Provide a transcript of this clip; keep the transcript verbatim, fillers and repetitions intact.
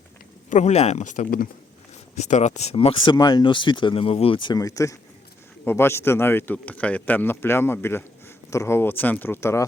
Прогуляємось, так будемо старатися максимально освітленими вулицями йти. Бо бачите, навіть тут така є темна пляма біля торгового центру Тарас.